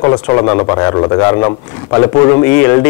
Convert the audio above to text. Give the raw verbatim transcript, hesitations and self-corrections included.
Cholesterol എന്നാണ് പറയാറുള്ളത്. കാരണം പലപ്പോഴും ഈ എൽ ഡി